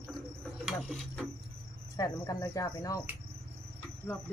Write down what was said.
แบบแซ่บนำกันเลยจ้าพี่น้อง รอบ